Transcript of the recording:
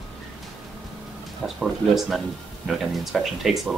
Fast forward through this, and then, again, the inspection takes a little